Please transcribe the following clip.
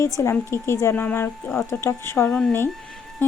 দিয়েছিলাম কি কি যেন আমার অতটা স্মরণ নেই।